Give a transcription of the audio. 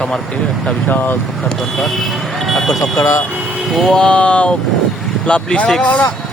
মারতে একটা বিশাল ছক্কার দরকার। তারপর ছক্কাটা, wow, lovely six.